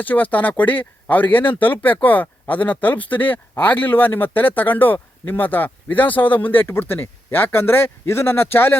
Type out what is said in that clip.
ಸಚಿವ ಸ್ಥಾನ ಕೊಡಿ, ಅವ್ರಿಗೆ ಏನೇನು ತಲುಪಬೇಕೋ ಅದನ್ನು ತಲುಪಿಸ್ತೀನಿ. ಆಗಲಿಲ್ವಾ ನಿಮ್ಮ ತಲೆ ತಗೊಂಡು ನಿಮ್ಮ ವಿಧಾನಸೌಧ ಮುಂದೆ ಇಟ್ಬಿಡ್ತೀನಿ. ಯಾಕಂದರೆ ಇದು ನನ್ನ ಚಾಲೆಂಜ್.